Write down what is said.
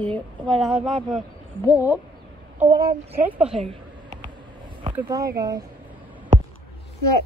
When I'm either warm or when I'm trainspotting. Goodbye, guys. Right.